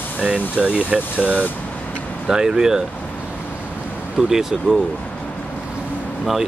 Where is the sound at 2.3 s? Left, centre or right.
Centre.